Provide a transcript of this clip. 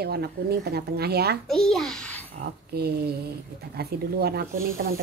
Warna kuning tengah-tengah ya. Iya. Oke, kita kasih dulu warna kuning teman-teman.